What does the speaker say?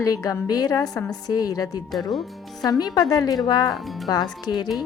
ಅಲ್ಲಿ ಗಂಭೀರ ಸಮಸ್ಯೆ ಇರದಿದ್ದರೂ ಸಮೀಪದಲ್ಲಿರುವ ಬಾಸ್ಕೇರಿ.